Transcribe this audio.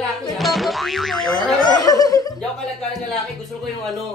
Lalaki ah. Hindi ako kalagka ng lalaki. Gusto ko yung ano,